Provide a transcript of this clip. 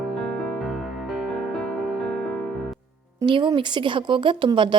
ನೀವು ಮಿಕ್ಸಿಗೆ ಹಾಕುವಾಗ ತುಂಬ.